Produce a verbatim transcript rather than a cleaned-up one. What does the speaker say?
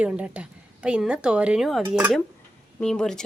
ഉണ്ട് കേട്ടോ. അപ്പോൾ ഇന്ന് തോരനും അവിയലും മീൻ പൊരിച്ച.